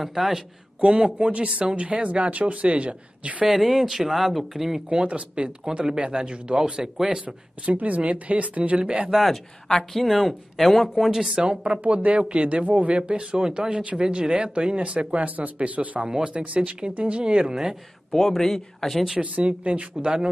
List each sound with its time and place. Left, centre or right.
0.0 s speech: centre
0.7 s speech: right
3.4 s speech: centre
5.0 s speech: right
5.7 s speech: centre
7.7 s speech: right
9.2 s speech: centre
11.0 s speech: centre
11.2 s speech: right
16.1 s speech: right
18.1 s speech: centre
19.1 s speech: right